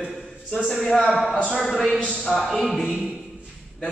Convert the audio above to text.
So we have a short range AB.